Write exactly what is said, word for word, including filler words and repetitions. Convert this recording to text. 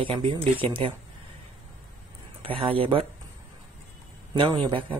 Cảm biến đi kèm theo và hai dây bớt. Nếu như bác.